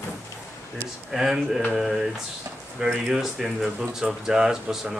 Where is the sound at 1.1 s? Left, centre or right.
Centre.